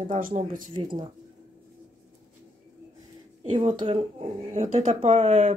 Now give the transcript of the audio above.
Должно быть видно. И вот это.